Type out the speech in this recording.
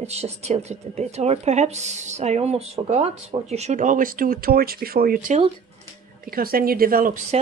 Let's just tilt it a bit. Or perhaps I almost forgot what you should always do: torch before you tilt, because then you develop